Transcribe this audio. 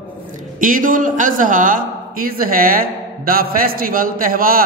Eid ul Azha is है the festival त्यौहार।